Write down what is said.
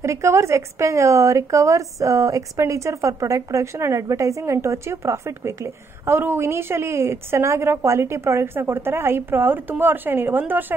Recovers expenditure for product production and advertising and to achieve profit quickly. ಅವರು initially ಚೆನ್ನಾಗಿರೋ quality ಪ್ರಾಡಕ್ಟ್ಸ್ನ ಕೊಡ್ತಾರೆ. ಅವರು ತುಂಬ ವರ್ಷ ಏನಿಲ್ಲ, ಒಂದು ವರ್ಷ.